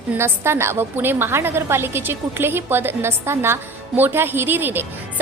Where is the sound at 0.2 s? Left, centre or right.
Right.